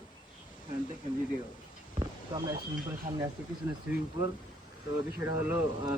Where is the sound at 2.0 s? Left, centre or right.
Centre.